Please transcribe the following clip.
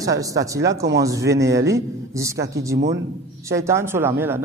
Sa stati la koumans vener li, ziska ki dimoun, Shaitan so lame ladan.